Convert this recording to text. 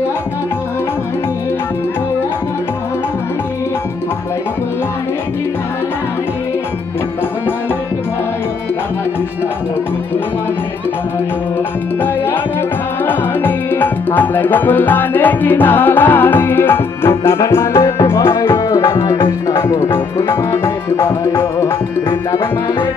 हामीलाई गोकुल लाने कि नलाने, वृन्दावनमा लेट भयो, राधा कृष्णको गोकुलमा भेट भयो। वृन्दावनमा लेट।